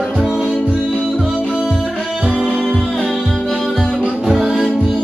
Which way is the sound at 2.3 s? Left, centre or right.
Right.